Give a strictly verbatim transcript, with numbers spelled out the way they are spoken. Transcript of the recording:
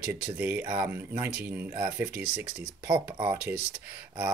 To the um, nineteen fifties, sixties pop artist uh,